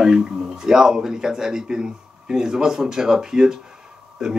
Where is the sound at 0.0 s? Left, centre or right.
Centre.